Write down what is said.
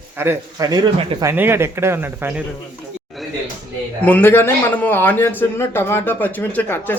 అరే funny room అంటే funny గాడు ఎక్కడే ఉన్నాడు. ఫనీ రూమ్ అంటే ముందుగానే మనము ఆనియన్స్, టమాటా, పచ్చిమిర్చి కట్ చేసి.